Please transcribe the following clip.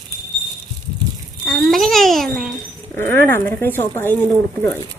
അമ്പല കഴിയാമേ. ആടാ, അമ്മരെ കൈ സോപ്പായി, നിന്റെ ഉടുപ്പിലുമായി.